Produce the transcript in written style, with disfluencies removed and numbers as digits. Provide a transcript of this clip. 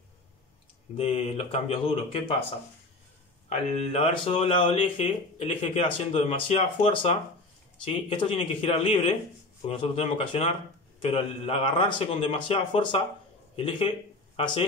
De los cambios duros. ¿Qué pasa? Al haberse doblado el eje, el eje queda haciendo demasiada fuerza, ¿sí? Esto tiene que girar libre, porque nosotros tenemos que accionar, pero al agarrarse con demasiada fuerza, el eje hace